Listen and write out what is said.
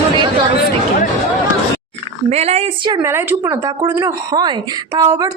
তরফ থেকে। মেলায় এসছি আর মেলায় ঢুকবো না তা কোনোদিনও হয়? তাও আবার।